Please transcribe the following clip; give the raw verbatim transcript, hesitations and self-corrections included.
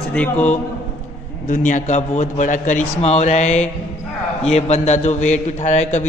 देखो दुनिया का बहुत बड़ा करिश्मा हो रहा है। ये बंदा जो वेट उठा रहा है कभी।